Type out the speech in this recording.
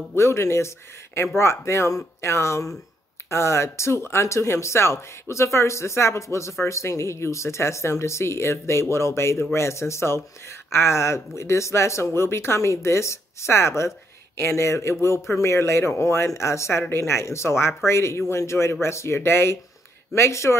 wilderness and brought them unto himself. It was the Sabbath was the first thing that he used to test them to see if they would obey the rest. And so this lesson will be coming this Sabbath, and it will premiere later on Saturday night. And so I pray that you will enjoy the rest of your day. Make sure